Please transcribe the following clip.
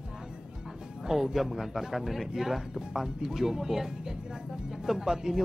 Olga mengantarkan Nenek Irah ke panti jompo. Tempat ini.